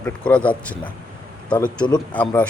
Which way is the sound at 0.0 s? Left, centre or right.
Centre.